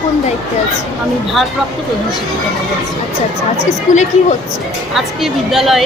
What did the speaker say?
কোন দায়িত্বে আছে? আমি ভারপ্রাপ্ত প্রধান শিক্ষিকা বলছি। আচ্ছা, আজকে স্কুলে কি হচ্ছে? আজকে বিদ্যালয়ে।